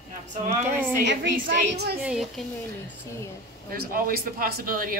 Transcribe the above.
Yeah, so I always say at least 8. Yeah, you can really see it. There's always the possibility.